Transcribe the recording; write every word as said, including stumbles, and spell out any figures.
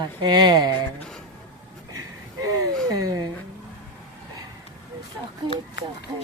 Eh. Eh. Sakit, sakit.